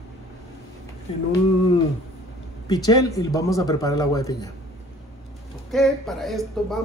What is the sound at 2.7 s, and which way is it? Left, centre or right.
Speech, centre.